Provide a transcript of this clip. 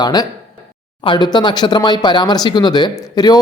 ആണ്. അടുത്ത നക്ഷത്രമായി പരാമർശിക്കുന്നത്.